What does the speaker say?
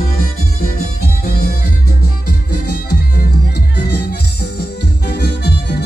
(no speech)